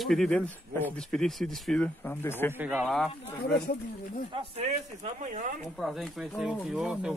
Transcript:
Despedir deles, vai se despedir, se despida. Vamos descer. Vou chegar lá. Tá certo, amanhã. Foi um prazer em conhecer o senhor, seu.